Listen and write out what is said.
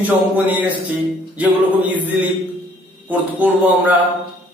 অঙ্ক নিয়ে এসেছি যেগুলো খুব ইজিলি করবো আমরা।